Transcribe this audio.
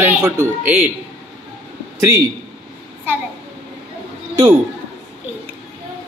And 4 2 8 3 7 2 8.